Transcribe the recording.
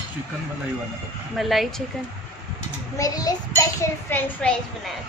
Chicken मलाई वाला। मलाई चिकन। मेरे लिए special French fries बनाया।